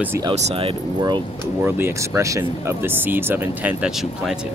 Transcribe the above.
Is the outside worldly expression of the seeds of intent that you planted.